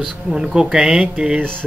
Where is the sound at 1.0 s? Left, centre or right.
Centre.